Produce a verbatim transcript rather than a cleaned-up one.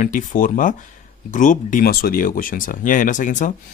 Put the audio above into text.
Twenty फोरमा group डीमा सोधिएको question छ। यहाँ हेर्न सकिन्छ।